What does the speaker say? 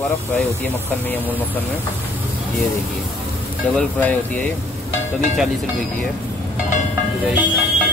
दोबारा फ्राई होती है मक्खन में, अमूल मक्खन में। ये देखिए डबल फ्राई होती है ये, तभी 40 रुपये की है। तो गाइस।